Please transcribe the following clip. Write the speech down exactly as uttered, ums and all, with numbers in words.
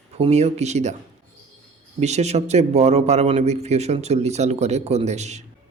Fumio Kishida. বিশ্বের সবচেয়ে বড় পারমাণবিক ফিউশন চুল্লি চালু করে কোন দেশ?